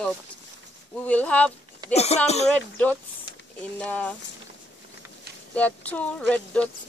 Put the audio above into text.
Helped. We will have, there are some red dots in, there are two red dots.